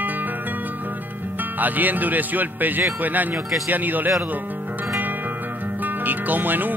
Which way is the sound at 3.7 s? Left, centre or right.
Right.